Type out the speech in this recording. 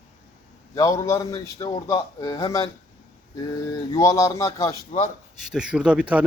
Yavrularını işte orada hemen yuvalarına kaçtılar. İşte şurada bir tane.